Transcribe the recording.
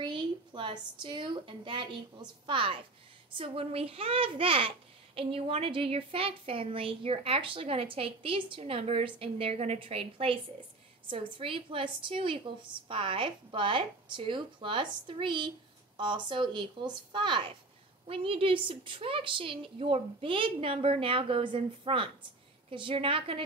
3 plus 2, and that equals 5. So when we have that, and you want to do your fact family, you're actually going to take these two numbers and they're going to trade places. So 3 plus 2 equals 5, but 2 plus 3 also equals 5. When you do subtraction, your big number now goes in front because you're not going to